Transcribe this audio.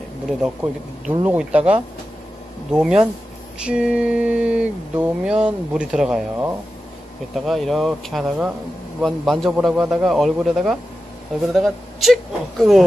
물에 넣고 이렇게 누르고 있다가 놓으면 쭉 놓으면 물이 들어가요. 있다가 이렇게 하다가 만져보라고 하다가 얼굴에다가 찍!